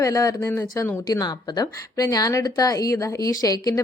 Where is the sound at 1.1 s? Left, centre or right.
Left.